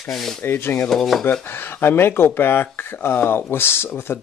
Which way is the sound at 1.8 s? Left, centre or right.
Left.